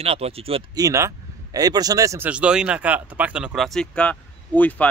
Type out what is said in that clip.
Atua që quhet Ina. E i përshëndesim se çdo Ina ka, të paktën në Kroaci, ka ujë.